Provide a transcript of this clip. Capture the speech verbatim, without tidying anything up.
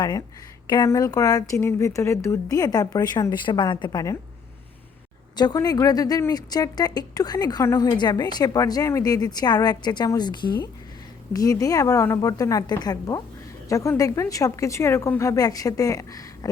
পারেন। ক্যারামেল করা চিনির ভেতরে দুধ দিয়ে তারপরে সন্দেশটা বানাতে পারেন। যখন এই গুঁড়া দুধের মিক্সচারটা একটুখানি ঘন হয়ে যাবে, সে পর্যায়ে আমি দিয়ে দিচ্ছি আরও এক চা চামচ ঘি। ঘি দিয়ে আবার অনবরত নাড়তে থাকবো। যখন দেখবেন সব কিছু এরকমভাবে একসাথে।